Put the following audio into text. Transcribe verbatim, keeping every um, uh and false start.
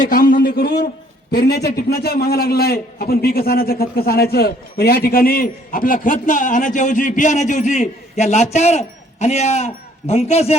कामधंदे करून पेरण्याच्या टिपणाच्या मागे लागला आहे. आपण बी कसं आणायचं, खत कसं आणायचं? पण या ठिकाणी आपल्याला खत ना आणायच्या ऐवजी, बी आणायच्या ऐवजी या लाचार आणि या भंकस या.